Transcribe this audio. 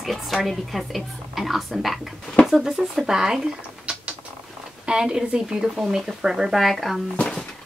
Get started because it's an awesome bag. So this is the bag, and it is a beautiful Makeup Forever bag.